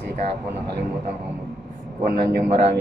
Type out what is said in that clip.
Kasi kahapon nakalimutan ko kunan yung marami.